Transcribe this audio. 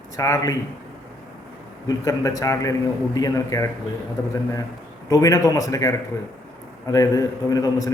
Charlie, ദുൽഖറിന്റെ Charlie അല്ലെങ്കിൽ ഉഡി എന്ന character, അതുപോലെ തന്നെ ടൊവിനോ തോമസിന്റെ ക്യാരക്ടർ, അതായത് ടൊവിനോ തോമസിന്.